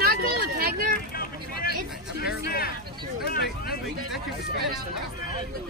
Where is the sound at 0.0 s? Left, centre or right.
Right.